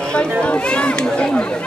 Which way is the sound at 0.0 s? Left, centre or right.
Centre.